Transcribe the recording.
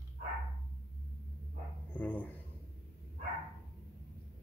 I mean,